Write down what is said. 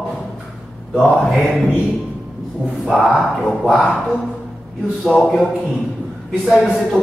Dó, Ré, Mi, o Fá, que é o quarto, e o Sol, que é o quinto. Isso aí você tocou.